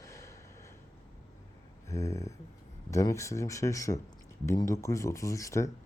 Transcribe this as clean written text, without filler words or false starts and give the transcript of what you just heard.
Demek istediğim şey şu. 1933'te.